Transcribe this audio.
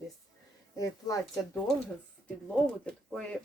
Плаття довге в підлогу для такої.